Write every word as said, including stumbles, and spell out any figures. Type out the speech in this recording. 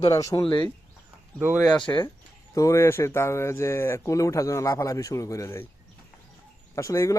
শুনলেই দৌড়ে আসে, দৌড়ে এসে তার যে কোলে ওঠার জন্য লাফালাফি শুরু করে দেয়। আসলে এগুলো।